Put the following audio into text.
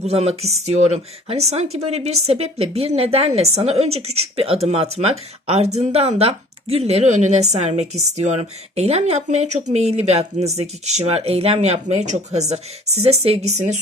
Vurgulamak istiyorum. Hani sanki böyle bir sebeple, bir nedenle sana önce küçük bir adım atmak, ardından da gülleri önüne sermek istiyorum. Eylem yapmaya çok meyilli bir aklınızdaki kişi var. Eylem yapmaya çok hazır. Size sevgisini